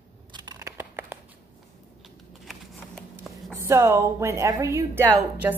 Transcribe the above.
So whenever you doubt, just